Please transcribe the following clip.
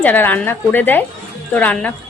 যারা রান্না করে দেয়। তো রান্না